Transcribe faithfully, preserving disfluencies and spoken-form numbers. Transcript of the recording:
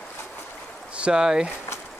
So.